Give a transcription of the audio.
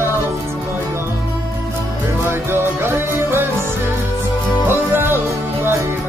Out my gun, where my dog I went sits all around my.